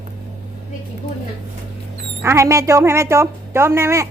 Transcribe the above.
ไม่กินพุ่นนะ อ่ะให้แม่โจมให้แม่โจมโจมแน่แม่